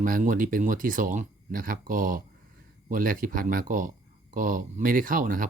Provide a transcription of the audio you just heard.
มางวดนี้เป็นงวดที่2นะครับก็ งวดแรกที่ผ่านมาก็ไม่ได้เข้านะครับ